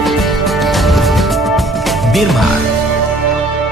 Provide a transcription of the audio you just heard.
Birmar.